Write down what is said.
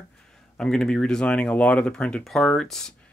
I'm going to be redesigning a lot of the printed parts.